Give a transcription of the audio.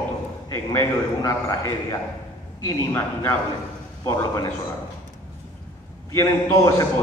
En medio de una tragedia inimaginable por los venezolanos. Tienen todo ese poder.